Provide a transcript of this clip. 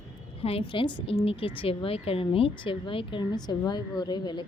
Hi friends, இன்றைக்கி செவ்வாய்க்கிழமை. செவ்வாய்க்கிழமை செவ்வாய் ஓரை விளக்கு.